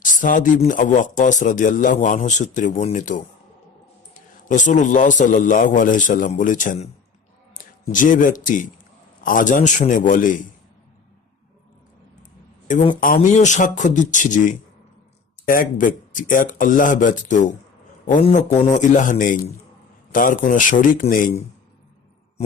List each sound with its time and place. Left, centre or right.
0.0 s a man's voice: left
7.9 s a man's voice: left
12.6 s a man's voice: left